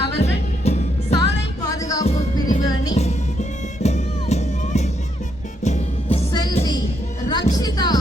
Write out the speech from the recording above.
அவர்கள் சாலை பாதுகாப்பு பிரிவு அணி. செல்வி ரக்ஷிதா.